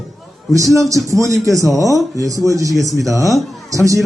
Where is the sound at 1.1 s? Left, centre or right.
Right.